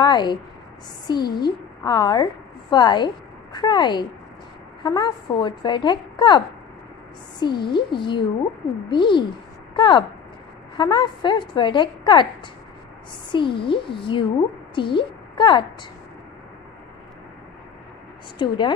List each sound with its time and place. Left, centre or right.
0.0 s a woman's voice: centre
13.3 s a woman's voice: left
18.4 s a woman's voice: centre